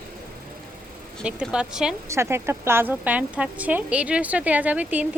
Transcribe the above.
দেখতে পাচ্ছেন, সাথে একটা প্লাজো প্যান্ট থাকছে। এই ড্রেসটা দেওয়া যাবে 3।